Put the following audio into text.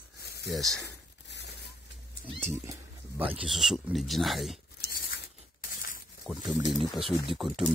Yes. Nti bankye soso na gyina ha yi. Kontomire, nipa sɛ ɔdi kontomire.